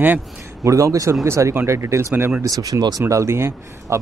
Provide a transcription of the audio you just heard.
हैं। गुड़गांव के शोरूम की सारी कॉन्टैक्ट डिटेल्स मैंने अपने डिस्क्रिप्शन बॉक्स में डाल दी हैं। आप।